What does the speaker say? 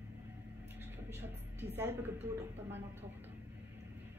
Ich glaube, ich hatte dieselbe Geburt auch bei meiner Tochter.